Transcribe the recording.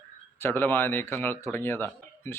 ചടുലമായ നീക്കങ്ങൾ തുടങ്ങിയതാണ്.